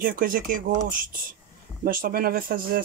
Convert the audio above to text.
É coisa que eu gosto, mas também não vou fazer.